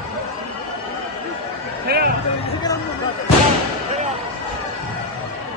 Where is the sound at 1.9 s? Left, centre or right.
Right.